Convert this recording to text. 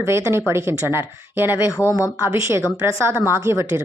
வேதனைப்படுகின்றனர். எனவே ஹோமம், அபிஷேகம், பிரசாதம் ஆகியவற்றிற்கு.